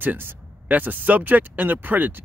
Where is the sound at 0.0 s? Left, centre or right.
Right.